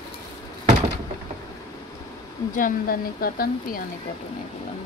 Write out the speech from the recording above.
জামদানি কাতান, পিয়ানি কটন এগুলো।